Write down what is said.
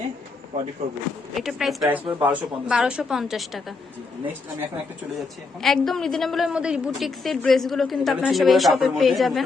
44 পর্যন্ত। এটা price? Price পড়বে 1250। 1250 টাকা। জি, নেক্সট আমি এখন একটা চলে যাচ্ছি এখন। একদম রিজনেবলের মধ্যে বুটিক্সের ড্রেসগুলো কিন্তু আপনারা সবাই এই শপে পেয়ে যাবেন।